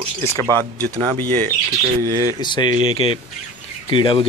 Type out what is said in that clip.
इसके बाद जितना भी ये, क्योंकि ये इससे ये कि कीड़ा वगैरह।